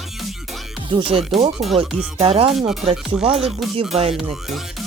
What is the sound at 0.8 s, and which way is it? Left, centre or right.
Speech, right.